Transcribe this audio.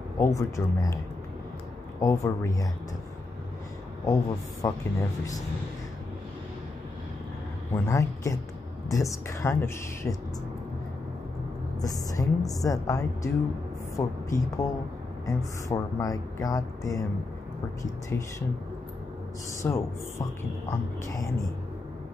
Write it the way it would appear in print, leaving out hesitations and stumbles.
Over dramatic, overreactive, over fucking everything. When I get this kind of shit, the things that I do for people and for my goddamn reputation, so fucking uncanny.